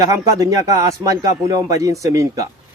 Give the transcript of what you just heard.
ജഹാം കാ ദുനിയാ കാ ആസ്മാൻ കാ പുലോം പരീൻ സമീൻ കാ.